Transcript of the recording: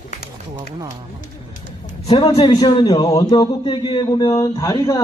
세 번째 미션은요, 언덕 꼭대기에 보면 다리가